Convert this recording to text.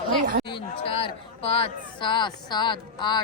3, 4, 5, 6, 7, 8.